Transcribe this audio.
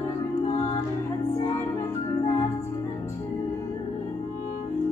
And mother had said, which were left to them too.